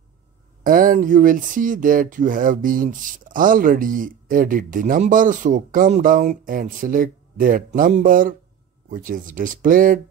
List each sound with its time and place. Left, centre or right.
0.7 s speech: right